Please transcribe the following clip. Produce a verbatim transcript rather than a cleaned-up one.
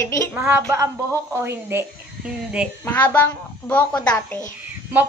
Mahaba ang buhok o hindi? Hindi. Mahabang buhok ko dati.